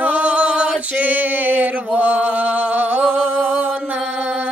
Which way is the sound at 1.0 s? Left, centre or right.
Right.